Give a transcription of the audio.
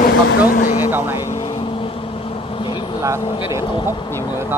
Hôm trước thì cây cầu này chỉ là cái điểm thu hút nhiều người.